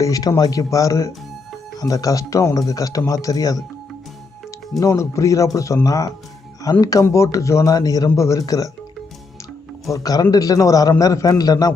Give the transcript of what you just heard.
இஷ்டமாக்கி பாரு, அந்த கஷ்டம் உனக்கு கஷ்டமாக தெரியாது. இன்னும் உனக்கு புரிகிறாப்புல சொன்னால், அன்கம்ஃபர்ட் ஜோனை நீ ரொம்ப வெறுக்கிற. ஒரு கரண்ட் இல்லைன்னா, ஒரு அரை மணி நேரம் ஃபேன் இல்லைன்னா.